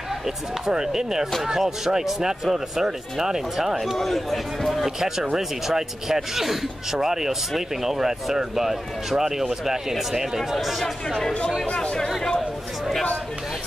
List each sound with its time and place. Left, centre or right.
0.7 s speech: centre
4.0 s speech: centre
5.0 s speech: centre
11.6 s speech: left
12.4 s chatter: centre